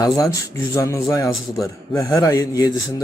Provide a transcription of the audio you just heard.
Kazanç cüzdanınıza yansıtılır ve her ayın 7'sinde.